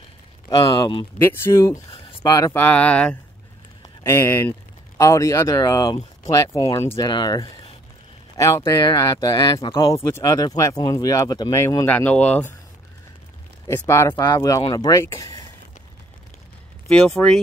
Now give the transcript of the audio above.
BitChute, Spotify, and all the other platforms that are out there. I have to ask my co-hosts which other platforms we are, but the main one that I know of is Spotify. We are on a break. Feel free.